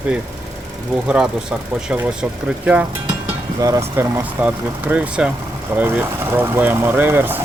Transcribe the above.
2 градусах почалось відкриття. Зараз термостат відкрився. Пробуємо реверс.